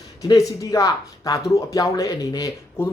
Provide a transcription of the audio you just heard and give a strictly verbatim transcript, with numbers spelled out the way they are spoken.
ဒီနေ့ City ကဒါသူတို့အပြောင်းလဲအနေနဲ့ကို